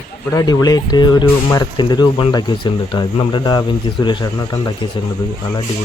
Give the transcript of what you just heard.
ഇവിടെ അടിപൊളിയായിട്ട് ഒരു മരത്തിന്റെ രൂപം ഉണ്ടാക്കി വെച്ചിട്ടുണ്ട് കേട്ടോ. ഇത് നമ്മുടെ ഡാവിഞ്ചി സുരേഷ് ചേട്ടനായിട്ട് ഉണ്ടാക്കി വെച്ചിട്ടുള്ളത്. നല്ല അടിപൊളി.